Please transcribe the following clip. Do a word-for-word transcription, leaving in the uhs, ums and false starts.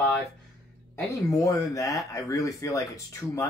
Any more than that, I really feel like it's too much.